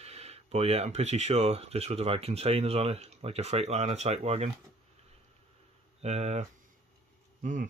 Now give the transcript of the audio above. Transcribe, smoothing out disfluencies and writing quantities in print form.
But yeah, I'm pretty sure this would have had containers on it, like a Freightliner type wagon.